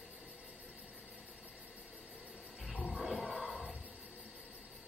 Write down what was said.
(no speech)